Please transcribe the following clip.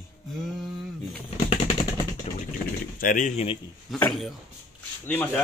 Serius ngene iki. Iya. Ini, Mas, ya.